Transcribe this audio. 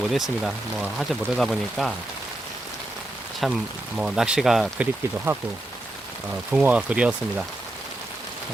못했습니다. 뭐 하지 못하다 보니까 참 뭐 낚시가 그립기도 하고 붕어가 그리웠습니다.